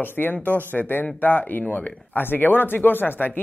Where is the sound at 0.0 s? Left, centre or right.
Left.